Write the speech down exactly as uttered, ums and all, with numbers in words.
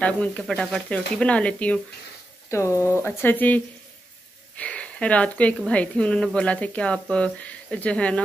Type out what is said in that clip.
गूंद के फटाफट से रोटी बना लेती हूँ। तो अच्छा जी, रात को एक भाई थी, उन्होंने बोला था कि आप जो है ना।